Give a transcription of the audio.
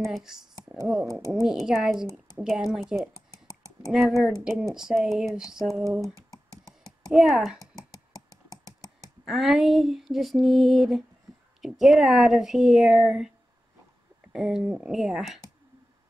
Next, we'll meet you guys again. Like, it never didn't save, so yeah. I just need to get out of here, and yeah.